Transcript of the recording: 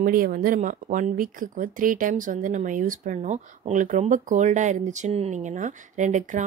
ரெமடியை வந்து நம்ம 1 வீக்குக்கு வந்து 3 டைம்ஸ் வந்து நம்ம யூஸ் பண்ணோம். உங்களுக்கு ரொம்ப கோல்டாக இருந்துச்சுன்னீங்கன்னா 2 கிராம்பு.